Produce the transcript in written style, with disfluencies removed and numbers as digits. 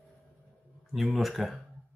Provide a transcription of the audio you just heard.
Немножко.